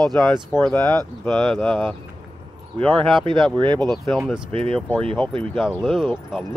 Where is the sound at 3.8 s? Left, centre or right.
Centre.